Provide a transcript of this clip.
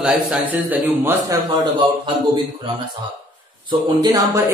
Life sciences, then you must have heard about Hargobind Khorana Sahab. So उनके नाम पर।